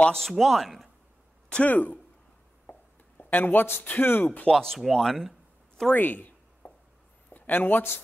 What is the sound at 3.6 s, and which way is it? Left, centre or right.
Speech, left.